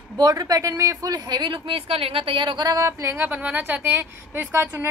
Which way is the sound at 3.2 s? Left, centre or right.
Right.